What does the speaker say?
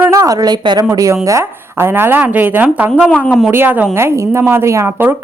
அருளை பெற முடியுங்க. அதனால அன்றைய தினம் தங்கம் வாங்க முடியாதவங்க இந்த மாதிரியான பொருட்கள்.